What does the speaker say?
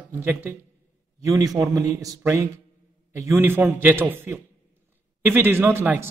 injecting, uniformly spraying a uniform jet of fuel. If it is not like